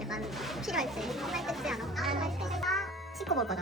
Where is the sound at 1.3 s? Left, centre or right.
Centre.